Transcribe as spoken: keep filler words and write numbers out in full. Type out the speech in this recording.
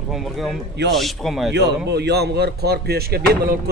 Yomg'irga Yo'q, shishib qolmaydi, to'g'rimi? yo'q, Bu yomg'ir, qor, quyoshga bemalol.